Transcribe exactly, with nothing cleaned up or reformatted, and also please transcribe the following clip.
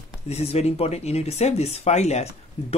This is very important. You need to save this file as.